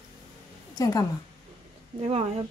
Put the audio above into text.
这样干嘛？你讲要。